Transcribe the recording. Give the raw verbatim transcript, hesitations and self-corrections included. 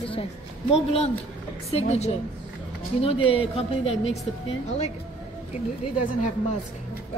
This one. Mont Blanc signature. You know the company that makes the pen? I like it, it doesn't have musk.